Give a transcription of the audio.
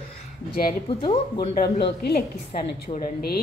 జరుపుతూ గుండ్రంలోకి లెక్కిస్తాను చూడండి.